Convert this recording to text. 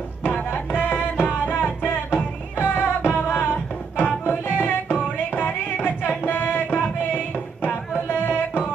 ನಾರಾಚ ನಾರಾಚ ಬರೀರೋ ಬಾಬಾ ಕಾಪುಲೆ ಕೋಳಿ ಕರಿ ಬಚಂಡ ಕಾಪೆ ಕಾಪುಲೆ.